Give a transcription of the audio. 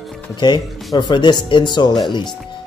Okay, or for this insole at least.